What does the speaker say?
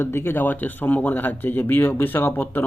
দিকে যাওয়ার সম্ভাবনা দেখাচ্ছে, যে বিশাখাপত্তনম।